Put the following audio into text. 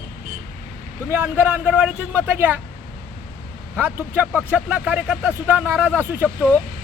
तुम्ही अनगर अनगरवाडीचीच मतं घ्या. हा तुमच्या पक्षातला कार्यकर्ता सुद्धा नाराज असू शकतो.